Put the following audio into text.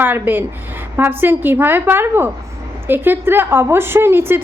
পারবেন। ভাবছেন কিভাবে পারবো? এক্ষেত্রে অবশ্যই নিচে।